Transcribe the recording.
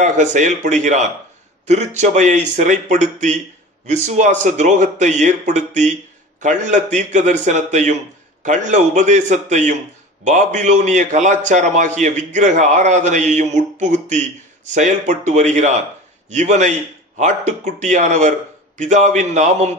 செயல்படுகிறான். திருச்சபையை சிறைப்படுத்தி விசுவாச துரோகத்தை ஏற்படுத்தி கள்ள தீர்க்க தரிசனத்தையும் கள்ள உபதேசத்தையும் பாபிலோனிய கலாச்சாரமாகிய விக்கிரக ஆராதனையையும் உட்புகுத்தி செயல்பட்டு வருகிறான். இவனை ஆட்டுக்குட்டியானவர் பிதாவின் நாமம்